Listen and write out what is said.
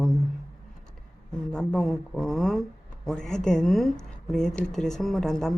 남방오금 오래된 우리 애들들이 선물한.